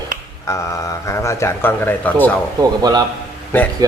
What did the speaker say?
หาพระอาจารย์ก่อนก็ได้ตอนเช้า โทรก็บ่รับ เนี่ย เครื่